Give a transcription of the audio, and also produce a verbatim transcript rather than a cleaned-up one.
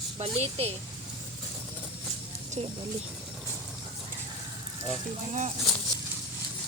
Balite. Sige, bali. Oh. Sino nga?